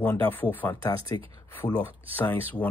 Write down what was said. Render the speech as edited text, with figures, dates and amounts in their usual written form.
Wonderful, fantastic, full of signs,